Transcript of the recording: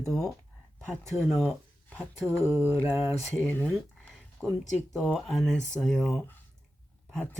파트라세는 꿈찍도 안 했어요.